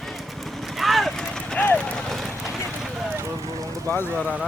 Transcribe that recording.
உங்கள் பாஸ் வராரா?